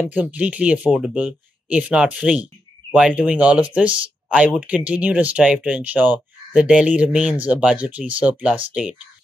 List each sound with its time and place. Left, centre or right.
0.0 s speech: right
6.5 s speech: centre